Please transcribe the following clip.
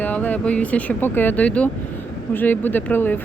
Але я боюся, що поки я дойду, вже і буде прилив.